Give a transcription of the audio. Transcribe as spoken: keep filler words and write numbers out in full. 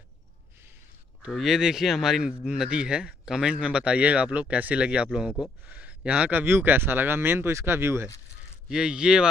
तो ये देखिए हमारी नदी है। कमेंट में बताइएगा आप लोग कैसी लगी आप लोगों को, यहाँ का व्यू कैसा लगा। मेन तो इसका व्यू है ये ये।